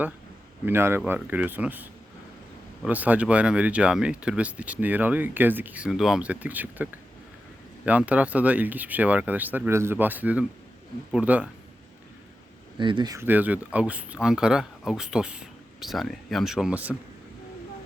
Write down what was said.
Minare var görüyorsunuz. Burası Hacı Bayram Veli Camii. Türbesi de içinde yer alıyor. Gezdik ikisini, duamızı ettik, çıktık. Yan tarafta da ilginç bir şey var arkadaşlar. Biraz önce bahsediyordum. Burada neydi? Şurada yazıyordu. Ankara Ağustos. Bir saniye, yanlış olmasın.